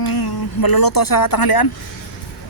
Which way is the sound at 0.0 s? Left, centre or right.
Left.